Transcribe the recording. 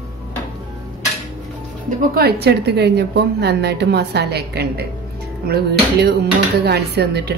ഇതിപ്പോൾ കുഴച്ചെടുത്ത് കഴിഞ്ഞപ്പം നന്നായിട്ട് മസാലയൊക്കെ ഉണ്ട്. നമ്മൾ വീട്ടിൽ ഉമ്മയൊക്കെ കാണിച്ചു തന്നിട്ടുള്ള.